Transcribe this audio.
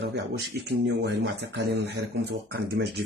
Rabiɛ, wac i kenniw waha lmuɛtaqalin n lḥirak umi tweqqɛen g majdi?